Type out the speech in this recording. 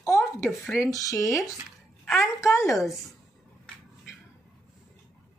of different shapes and colors.